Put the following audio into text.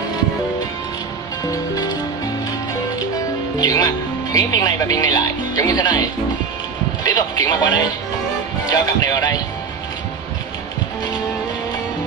Chuyển mặt, ghép viên này và viên này lại, giống như thế này. Tiếp tục chuyển mặt qua đây, cho cặp này vào đây.